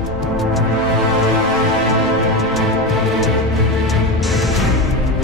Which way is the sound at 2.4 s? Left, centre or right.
Centre.